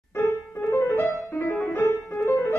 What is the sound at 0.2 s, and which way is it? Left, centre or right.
Music, left.